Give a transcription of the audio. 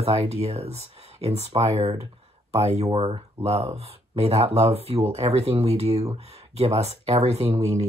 Ideas inspired by your love. May that love fuel everything we do, give us everything we need.